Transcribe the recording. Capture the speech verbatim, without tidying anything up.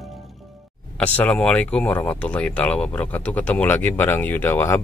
Assalamualaikum warahmatullahi taala wabarakatuh. Ketemu lagi bareng Yudha Wahab.